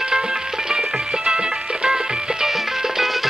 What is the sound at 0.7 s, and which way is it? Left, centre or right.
Music, centre.